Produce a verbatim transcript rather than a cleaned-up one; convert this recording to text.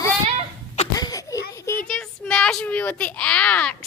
He just smashed me with the axe.